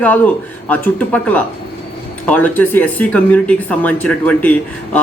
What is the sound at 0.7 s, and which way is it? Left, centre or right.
Speech, centre.